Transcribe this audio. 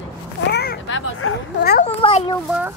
Để ba bò xuống.